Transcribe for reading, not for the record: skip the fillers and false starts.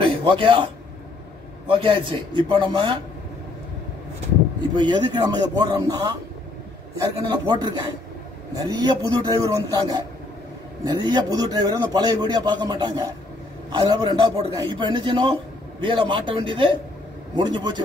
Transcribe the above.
ஓகேயா? ஓகே ஆயிடுச்சு. இப்போ எதுக்கு நம்ம இதை போடுறோம்னா, ஏற்கனவே நான் போட்டிருக்கேன். நிறைய புது டிரைவர் வந்துட்டாங்க. நிறைய புது டிரைவர் அந்த பழைய வீடியோ பார்க்க மாட்டாங்க. அதனால ரெண்டாவது போட்டிருக்கேன். இப்போ என்ன செய்யணும்? வீலை மாட்ட வேண்டியது முடிஞ்சு போச்சு.